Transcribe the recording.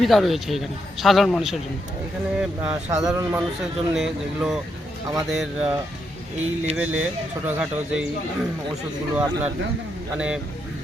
সুবিধা রয়েছে এখানে সাধারণ মানুষের জন্য? এখানে সাধারণ মানুষের জন্যে যেগুলো আমাদের এই লেভেলে ছোটোখাটো যেই ওষুধগুলো আপনার মানে।